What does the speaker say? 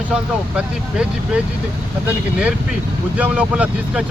అంశాలతో ప్రతి పేజీ పేజీని అతనికి నేర్పి ఉద్యమం లోపల తీసుకొచ్చి.